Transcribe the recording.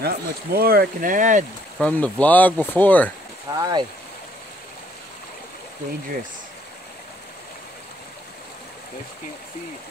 Not much more I can add from the vlog before. It's high. Dangerous. Fish can't see.